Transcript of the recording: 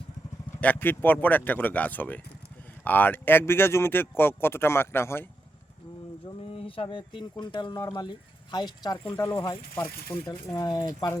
1 fit পর পর একটা করে গাছ হবে। আর 1 বিঘা জমিতে কতটা মাখনা হয়? জমি হিসাবে 3 quintal normally, highest 4 কুইন্টালও হয় পার কুইন্টাল পার।